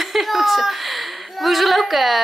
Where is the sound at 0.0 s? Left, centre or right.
Centre.